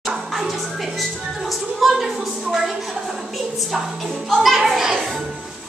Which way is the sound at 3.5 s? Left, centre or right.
Centre.